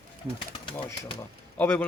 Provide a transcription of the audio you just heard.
Maşallah. Abi.